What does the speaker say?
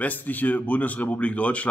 Westliche Bundesrepublik Deutschland.